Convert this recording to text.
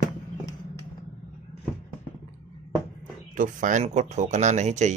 तो फ़ैन को ठोकना नहीं चाहिए।